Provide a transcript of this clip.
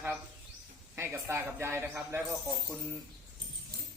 ครับ ให้กับตากับยายนะครับ แล้วก็ขอบคุณ